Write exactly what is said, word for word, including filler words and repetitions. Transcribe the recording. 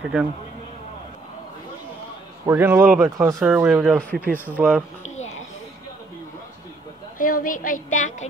Again. We're getting a little bit closer. We've got a few pieces left. Yes. We'll be right back.